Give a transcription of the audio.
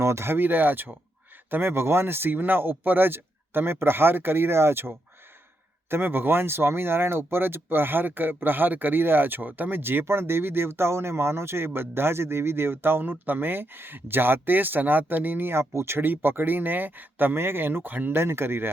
નોંધાવી રહ્યા છો. તમે ભગવાન શિવના ઉપર જ તમે પ્રહાર કરી રહ્યા છો. તમે ભગવાન સ્વામિનારાયણ ઉપર જ પ્રહાર કરી રહ્યા છો. તમે જે પણ દેવી દેવતાઓને માનો છો એ બધા જ દેવી દેવતાઓનું તમે જાતે સનાતનીની આ પૂંછડી પકડીને તમે એનું ખંડન કરી રહ્યા.